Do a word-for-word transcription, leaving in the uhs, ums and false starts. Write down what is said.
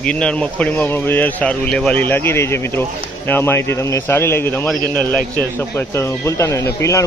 ગિરનાર મગફળીમાં પણ બજાર સારું લેવાલી લાગી રહી છે મિત્રો. અને આ માહિતી તમને સારી લાગી તો અમારી channel like, share, subscribe કરવાનું ભૂલતા નહીં અને પીલાણ.